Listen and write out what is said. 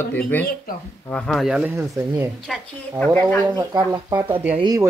Un niñito. Ajá, ya les enseñé. Ahora voy a sacar las patas de ahí.